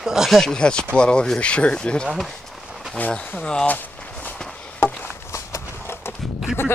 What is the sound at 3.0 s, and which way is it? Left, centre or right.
Speech, left.